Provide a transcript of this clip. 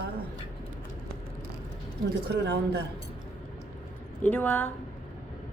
이제 걸어 나온다. 이리 와.